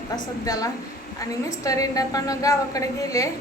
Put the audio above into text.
आता सध्याला. आणि मिस्टर इंडिया पण गावाकडे गेले.